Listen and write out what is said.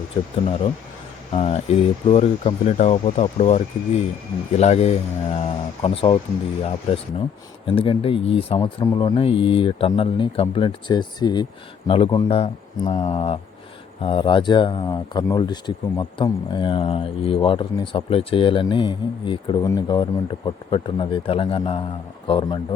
చెప్తున్నారు. ఇది ఎప్పటి వరకు కంప్లీట్ అవ్వకపోతే అప్పటి వరకు ఇది ఇలాగే కొనసాగుతుంది ఈ ఆపరేషను. ఎందుకంటే ఈ సంవత్సరంలోనే ఈ టన్నల్ని కంప్లీట్ చేసి నల్గొండ, రాజా కర్నూలు డిస్టిక్ మొత్తం ఈ వాటర్ని సప్లై చేయాలని ఇక్కడ ఉన్న గవర్నమెంట్ పట్టుపట్టున్నది, తెలంగాణ గవర్నమెంట్.